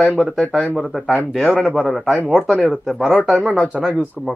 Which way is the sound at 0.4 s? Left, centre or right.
Centre.